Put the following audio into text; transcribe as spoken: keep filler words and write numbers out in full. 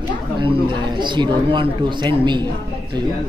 And uh, she don't want to send me to you.